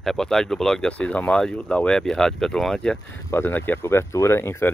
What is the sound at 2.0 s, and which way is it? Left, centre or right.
Speech, centre.